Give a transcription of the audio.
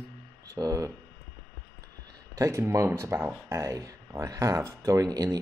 So, taking moments about A, I have going in the